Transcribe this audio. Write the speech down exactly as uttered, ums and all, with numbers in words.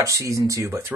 Season two, but through.